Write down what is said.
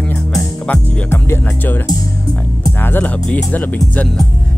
Về các bác chỉ việc cắm điện là chơi đây. Đấy, giá rất là hợp lý, rất là bình dân rồi.